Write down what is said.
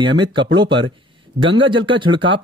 नियमित कपड़ों पर गंगा जल का छिड़काव।